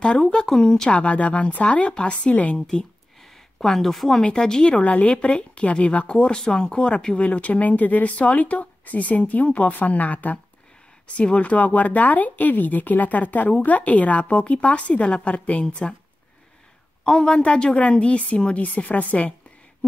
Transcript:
Tartaruga cominciava ad avanzare a passi lenti. Quando fu a metà giro, la lepre, che aveva corso ancora più velocemente del solito, si sentì un po' affannata. Si voltò a guardare e vide che la tartaruga era a pochi passi dalla partenza. Ho un vantaggio grandissimo, disse fra sé.